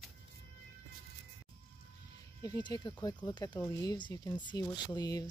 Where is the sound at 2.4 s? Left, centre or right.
Centre.